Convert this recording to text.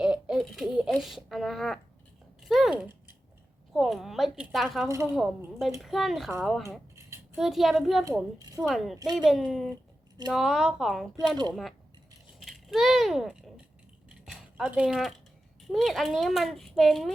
TH นะฮะ ซึ่ง ผมไม่ติดตามเขาเพราะผมเป็นเพื่อนเขาอะฮะ คือเทียเป็นเพื่อนผม ส่วนตี้เป็นน้องของเพื่อนผมฮะ ซึ่ง เอาจริงฮะ มีดอันนี้มันเป็น